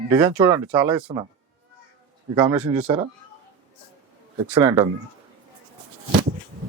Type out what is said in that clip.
Design చూడండి, చాలా ఇస్తున్నా. ఈ కాంబినేషన్ చూసారా? ఎక్సలెంట్ ఉంది.